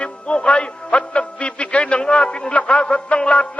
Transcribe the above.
Buhay at nagbibigay ng ating lakas at ng lahat.